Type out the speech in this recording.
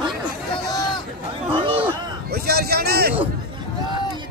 هوشيار شاڻي.